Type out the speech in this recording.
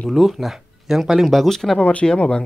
Dulu. Nah, yang paling bagus kenapa Matsuyama, Bang?